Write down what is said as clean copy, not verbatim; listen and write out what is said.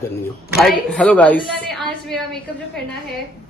करनी है। Hi, hello guys. ने आज मेरा मेकअप जो करना है।